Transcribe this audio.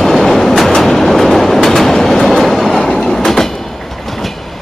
(no speech)